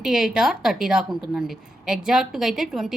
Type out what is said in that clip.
28 are 30 దాకా ఉంటుందండి. ఎగ్జాక్ట్గా అయితే 20.